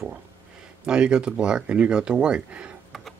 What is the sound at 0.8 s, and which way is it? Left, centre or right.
Speech, centre.